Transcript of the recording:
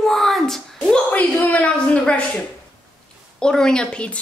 Want? What were you doing when I was in the restroom? Ordering a pizza.